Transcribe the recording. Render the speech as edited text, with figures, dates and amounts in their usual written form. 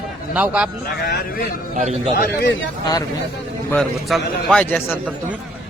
नाव काय आपलं? अरविंद जाधव. अरविंद. बरं बरं, चालतं. पाहिजे असेल तर तुम्ही.